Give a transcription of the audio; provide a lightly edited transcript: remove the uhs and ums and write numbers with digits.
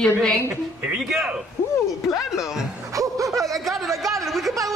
You think? Here you go. Ooh, platinum. Ooh, I got it, I got it. We can buy